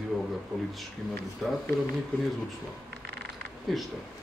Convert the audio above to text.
Ga političkim agitatorom, niko nije zucnuo. Ništa.